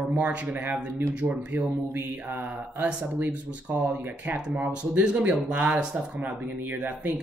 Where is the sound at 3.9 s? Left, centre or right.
Right.